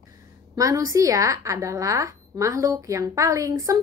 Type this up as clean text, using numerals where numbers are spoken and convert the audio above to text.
Manusia adalah makhluk yang paling sempurna.